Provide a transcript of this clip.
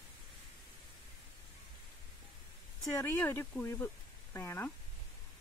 ചെറിയൊരു കുഴിവ് വേണം.